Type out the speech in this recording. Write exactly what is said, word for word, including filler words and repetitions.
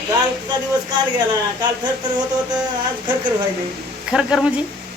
कालचा दिवस काल गेला. काल थरथर होत होत, आज खरखर व्हायले. खरखर म्हणजे?